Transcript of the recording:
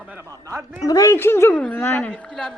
Bu da ikinci bölüm aynen.